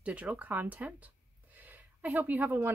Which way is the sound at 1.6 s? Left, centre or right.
Right.